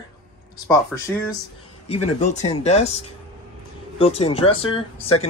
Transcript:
Spot for shoes, even a built-in desk, built-in dresser, second.